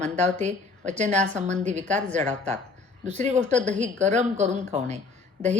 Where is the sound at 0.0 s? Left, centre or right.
Right.